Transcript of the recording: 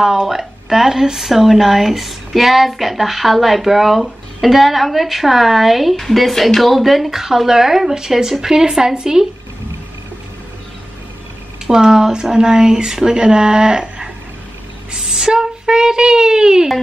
Wow, that is so nice. Yes, get the highlight, bro. And then I'm gonna try this golden color, which is pretty fancy. Wow, so nice. Look at that. So pretty.